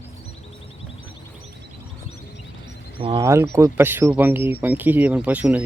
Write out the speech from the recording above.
હાલ કોઈ પશુ પંખી, પંખી છે પણ પશુ નથી.